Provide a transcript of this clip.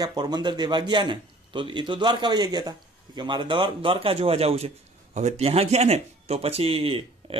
પોરબંદર દેવા ગયા ને તો એ તો દ્વારકા વહી ગયા હતા કે મારે દ્વારકા જોવા જવું છે. હવે ત્યાં ગયા ને તો પછી